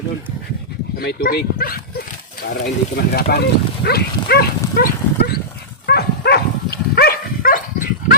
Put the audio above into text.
Doon, sa may tubig. Para hindi ka mahirapan.